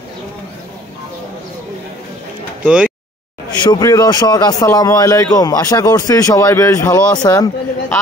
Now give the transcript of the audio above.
তো সুপ্রিয় দর্শক, আসসালামু আলাইকুম। আশা করছি সবাই বেশ ভালো আছেন।